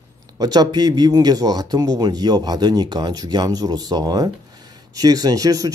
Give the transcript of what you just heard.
어차피 미분계수가 같은 부분을 이어받으니까 주기함수로서 gx는 실수.